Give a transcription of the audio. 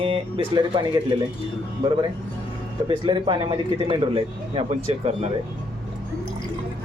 बिसलरी पाणी घेतलेलं आहे, बरोबर आहे. तर बिसलरी पाण्यामध्ये किती मिनरल आहेत हे आपण चेक करणार आहे.